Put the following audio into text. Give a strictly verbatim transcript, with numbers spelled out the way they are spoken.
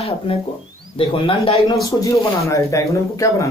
है अपने को? देखो, नॉन डायगोनल्स को जीरो बनाना है, डायगोनल को क्या बनाना?